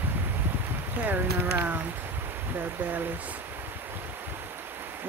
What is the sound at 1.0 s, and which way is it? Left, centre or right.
Speech, right.